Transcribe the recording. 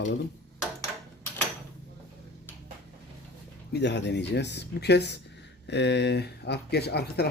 Bağladım. Bir daha deneyeceğiz. Bu kez arka taraf.